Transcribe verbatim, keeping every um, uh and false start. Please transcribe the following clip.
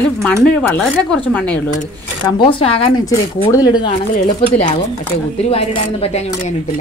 മണ്ണ് വളരെ കുറച്ച് മണ്ണേ ഉള്ളൂ. കമ്പോസ്റ്റ് ആകാൻ ഇച്ചിരി കൂടുതലിടുകയാണെങ്കിൽ എളുപ്പത്തിലാകും. പക്ഷേ ഒത്തിരി വാരിടാനൊന്നും പറ്റാഞ്ഞുകൊണ്ട് ഞാൻ ഇട്ടില്ല.